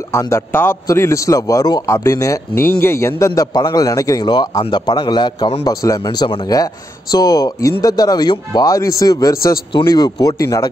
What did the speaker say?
அந்த டாப் 3 லிஸ்ட்டில் வரும் அப்படின்னு நீங்கள் எந்தெந்த படங்களை நினைக்கிறீங்களோ அந்த படங்களை கமெண்ட் பாக்ஸில் மென்ஷன் பண்ணுங்கள். ஸோ இந்த தடவையும் வாரிசு வெர்சஸ் துணிவு போட்டி நடக்க.